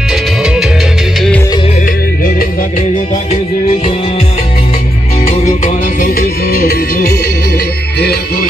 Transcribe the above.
Alguém me fez eu desacreditar que existe amor. O meu coração pisou, pisou.